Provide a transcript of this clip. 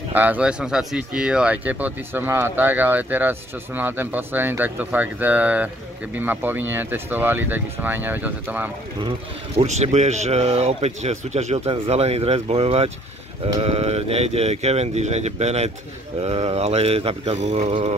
A zle som sa cítil, aj teploty som mal a tak, ale teraz, čo som mal ten posledný, tak to fakt, keby ma povinne netestovali, tak by som ani nevedel, že to mám. Určite budeš opäť súťažiť o ten zelený dres bojovať. Nejde Cavendish, nejde Bennett, ale je napríklad